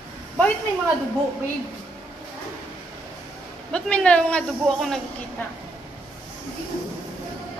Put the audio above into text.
Bakit may mga dugo, babe? Ba't may mga dugo ako nakikita?